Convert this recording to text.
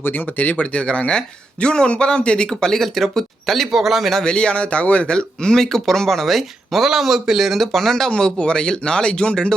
பார்த்தீங்கன்னா இப்போ தெரியப்படுத்தியிருக்கிறாங்க. ஜூன் 9ஆம் தேதிக்கு பள்ளிகள் திறப்பு தள்ளி போகலாம் என வெளியான தகவல்கள் உண்மைக்கு புறம்பானவை. முதலாம் வகுப்பிலிருந்து 12ஆம் வகுப்பு வரையில் நாளை ஜூன் 2.